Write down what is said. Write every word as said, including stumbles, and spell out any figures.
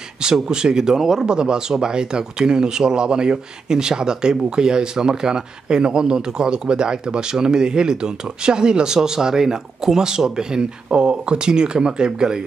Isagoo ku seegi doono. Warar badan baa soo baxay xitaa Coutinho inuu soo laabanayo, in shaxda qeyb uu ka yahay, islamarkaana ay noqon doonto kooxda kubadda cagta Barcelona mid ay heli doonto. Shaxdii lasoo saarayna kuma soo bixin oo Coutinho kama qeyb galayo.